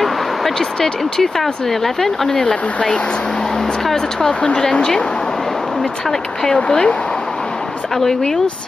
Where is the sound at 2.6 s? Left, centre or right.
Left.